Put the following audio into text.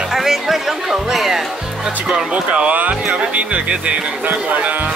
啊，欲我是讲口味啊。那一罐无够啊，你若欲啉就加提两三罐啊。